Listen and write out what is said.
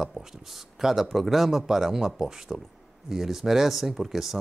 Apóstolos. Cada programa para um apóstolo. E eles merecem porque são